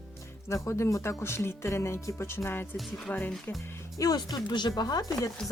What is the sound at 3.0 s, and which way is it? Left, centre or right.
Speech, left.